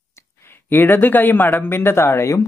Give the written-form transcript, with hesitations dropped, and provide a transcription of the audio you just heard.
ഇടത് കൈ മടമ്പിന്റെ താഴെയും.